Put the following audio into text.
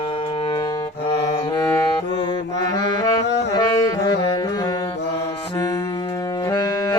আমি তোমায় ভালোবাসি।